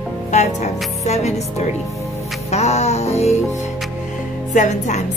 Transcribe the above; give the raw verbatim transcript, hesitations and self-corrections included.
five times seven is thirty-five. seven times